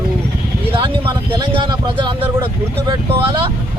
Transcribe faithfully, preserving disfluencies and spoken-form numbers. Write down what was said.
ఈ దాన్ని మన తెలంగాణ ప్రజలందరూ కూడా గుర్తుపెట్టుకోవాలా.